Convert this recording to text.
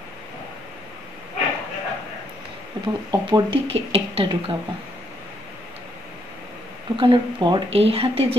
এবং অপর দিকে একটা ঢুকাবো। ঢোকানোর পর এই হাতে যে